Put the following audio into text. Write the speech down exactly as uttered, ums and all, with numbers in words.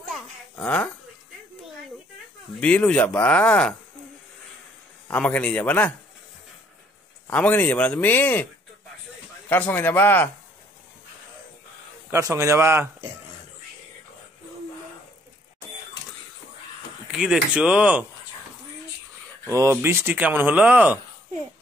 হ্যাঁ, বিলু যাবা? আমাকে নিয়ে যাবা না? আমাকে নিয়ে যাবা না তুমি? কার সঙ্গে যাবা? কার সঙ্গে যাবা? কি দেখছো? ও, বৃষ্টি কেমন হলো?